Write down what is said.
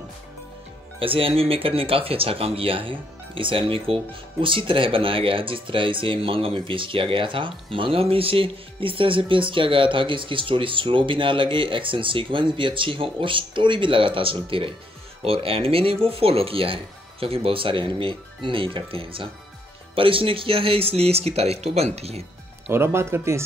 वैसे anime maker ने काफ़ी अच्छा काम किया है। इस एनिमे को उसी तरह बनाया गया जिस तरह इसे मांगा में पेश किया गया था। मांगा में इसे इस तरह से पेश किया गया था कि इसकी स्टोरी स्लो भी ना लगे, एक्शन सीक्वेंस भी अच्छी हो और स्टोरी भी लगातार चलती रहे। और एनिमे ने वो फॉलो किया है, क्योंकि बहुत सारे एनिमे नहीं करते हैं ऐसा, पर इसने किया है, इसलिए इसकी तारीफ तो बनती है। और अब बात करते हैं।